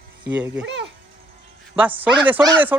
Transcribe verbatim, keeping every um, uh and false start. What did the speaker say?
ये घे, बस, सोडून दे, सोडून दे, सोडून.